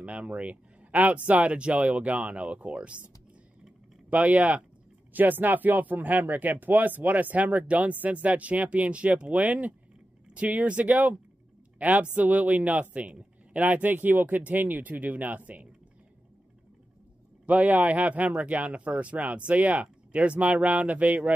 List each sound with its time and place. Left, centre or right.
0.0 s speech: right
4.1 s speech: right
17.5 s speech: right